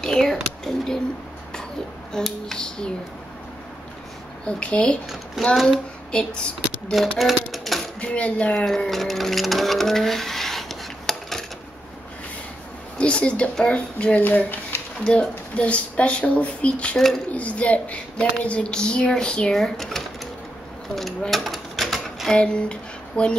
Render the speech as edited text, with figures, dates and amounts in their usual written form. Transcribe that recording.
There, and then put on here. Okay, now it's the Earth Driller. This is the Earth Driller. The special feature is that there is a gear here. Alright, and when